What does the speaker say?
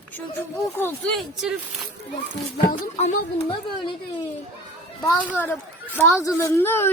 Çünkü bu koltuğu ittirip bırakmamız lazım ama bunda böyle değil. Bazılarında.